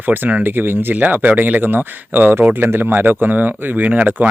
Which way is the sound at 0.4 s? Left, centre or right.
Right.